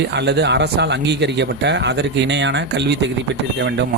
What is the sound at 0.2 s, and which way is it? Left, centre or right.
Speech, right.